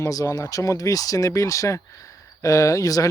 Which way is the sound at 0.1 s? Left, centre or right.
Left.